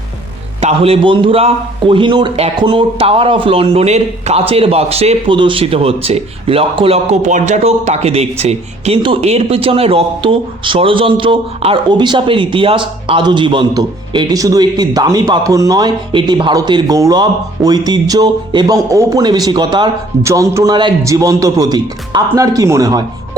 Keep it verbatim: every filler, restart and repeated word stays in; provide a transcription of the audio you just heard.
তাহলে বন্ধুরা, কোহিনূর এখনও টাওয়ার অফ লন্ডনের কাচের বাক্সে প্রদর্শিত হচ্ছে। লক্ষ লক্ষ পর্যটক তাকে দেখছে, কিন্তু এর পেছনে রক্ত, ষড়যন্ত্র আর অভিশাপের ইতিহাস আজও জীবন্ত। এটি শুধু একটি দামি পাথর নয়, এটি ভারতের গৌরব, ঐতিহ্য এবং ঔপনিবেশিকতার যন্ত্রণার এক জীবন্ত প্রতীক। আপনার কি মনে হয়?